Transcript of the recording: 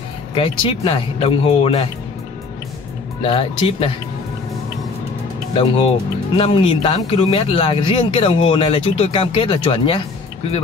Cái chip này, đồng hồ này. Đấy, chip này. Đồng hồ 5.800 km là riêng cái đồng hồ này là chúng tôi cam kết là chuẩn nhá. Quý vị.